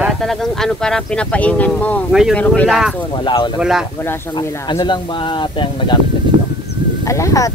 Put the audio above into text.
Talagang ano, parang pinapaingan mo. Ngayon, pero may wala. lason. Wala. Wala. Wala siyang nilason. Ano lang ba ate ang nagamit na dito? Lahat.